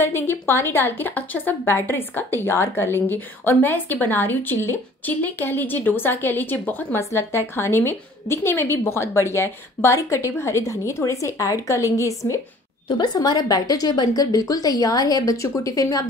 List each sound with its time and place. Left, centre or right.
0.0 s a woman's voice: left
12.8 s a woman's voice: left